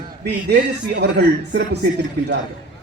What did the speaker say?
B Tejashwi அவர்கள் சிறப்பு சேர்த்திருக்கின்றார்கள்.